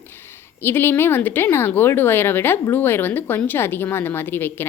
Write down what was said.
இதுலேயுமே வந்துட்டு நான் கோல்டு ஒயரை விட ப்ளூ ஒயர் வந்து கொஞ்சம் அதிகமாக அந்த மாதிரி வைக்கிறேன்.